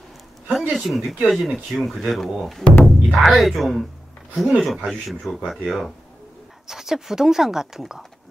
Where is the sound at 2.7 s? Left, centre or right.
Left.